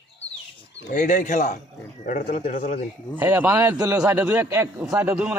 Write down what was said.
এইটাই খেলা। এটা চলো, এটা চলো দিন। হ্যাঁ, বানায় তুলে সাইডে দুই এক এক সাইডে দুই।